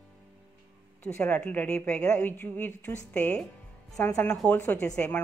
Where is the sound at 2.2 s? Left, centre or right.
Left.